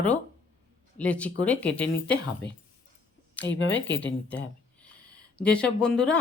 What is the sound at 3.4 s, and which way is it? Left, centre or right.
Speech, left.